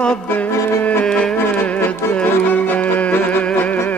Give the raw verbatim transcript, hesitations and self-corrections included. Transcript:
Vedeme.